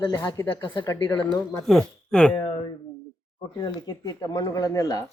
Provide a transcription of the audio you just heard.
ಹಾಕಿದ ಕಸ ಕಡ್ಡಿಗಳನ್ನು ಮತ್ತೆ ಕೊಟ್ಟಿನಲ್ಲಿ ಕೆತ್ತಿಟ್ಟ ಮಣ್ಣುಗಳನ್ನೆಲ್ಲ.